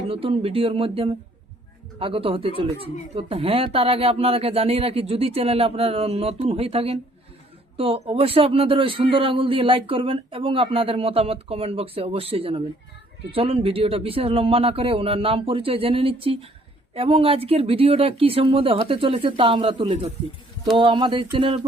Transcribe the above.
নতুন ভিডিওর মাধ্যমে আগত হতে চলেছি। তো হ্যাঁ, তার আগে আপনারাকে জানিয়ে রাখি, যদি চ্যানেলে আপনারা নতুন হয়ে থাকেন তো অবশ্যই আপনাদের ওই সুন্দর আঙুল দিয়ে লাইক করবেন এবং আপনাদের মতামত কমেন্ট বক্সে অবশ্যই জানাবেন। তো চলুন, ভিডিওটা বিশেষ লম্বা না করে ওনার নাম পরিচয় জেনে নিচ্ছি এবং আজকের ভিডিওটা কি সম্বন্ধে হতে চলেছে তা আমরা তুলে ধরছি। তো আমাদের চ্যানেল।